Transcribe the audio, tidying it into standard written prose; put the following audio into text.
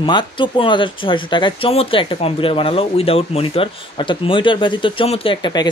মাত্র 15,600 টাকায় চমৎকার একটা কম্পিউটার বানালো উইদাউট মনিটর, অর্থাৎ মনিটর ব্যতীত চমৎকার একটা প্যাকেজ।